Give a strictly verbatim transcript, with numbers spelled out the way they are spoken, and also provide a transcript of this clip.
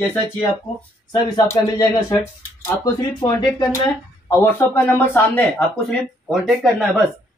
जैसा चाहिए आपको सब हिसाब का मिल जाएगा शर्ट। आपको सिर्फ कांटेक्ट करना है और व्हाट्सअप का नंबर सामने है, आपको सिर्फ कांटेक्ट करना है बस।